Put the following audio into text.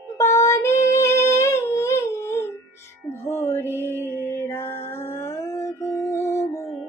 বানে ভোরের আগমনী।